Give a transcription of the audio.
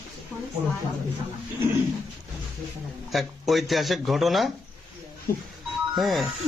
এক ঐতিহাসিক ঘটনা। হ্যাঁ।